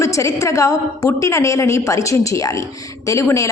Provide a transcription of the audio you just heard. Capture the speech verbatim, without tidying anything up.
చరిత్రగా పుట్టిన నేలని పరిచయం చేయాలి. తెలుగు నేల.